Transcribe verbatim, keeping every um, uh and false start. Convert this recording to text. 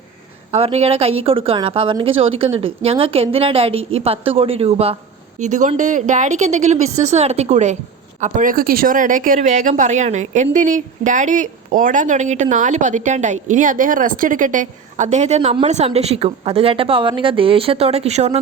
അവർണികയുടെ കയ്യിൽ കൊടുക്കുകയാണ്. അപ്പോൾ അവർണിക ചോദിക്കുന്നുണ്ട്, ഞങ്ങൾക്ക് എന്തിനാ ഡാഡി ഈ പത്ത് കോടി രൂപ? ഇതുകൊണ്ട് ഡാഡിക്ക് എന്തെങ്കിലും ബിസിനസ് നടത്തിക്കൂടെ? അപ്പോഴേക്ക് കിഷോർ ഇടയിൽ കയറി വേഗം പറയാണ്, എന്തിന്? ഡാഡി ഓടാൻ തുടങ്ങിയിട്ട് നാല് പതിറ്റാണ്ടായി, ഇനി അദ്ദേഹം റെസ്റ്റ് എടുക്കട്ടെ, അദ്ദേഹത്തെ നമ്മൾ സംരക്ഷിക്കും. അത് കേട്ടപ്പോൾ അവർണിക ദേഷ്യത്തോടെ കിഷോറിനെ